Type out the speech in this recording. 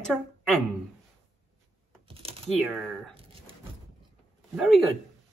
Letter N. Here. Very good.